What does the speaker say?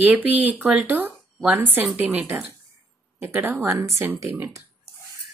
AP equal to 1 centimetre, ఇక్కడ 1 centimetre.